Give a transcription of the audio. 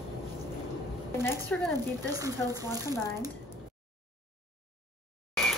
Next, we're going to beat this until it's well combined.